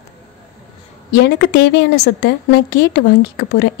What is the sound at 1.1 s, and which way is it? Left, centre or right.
A woman's voice, left.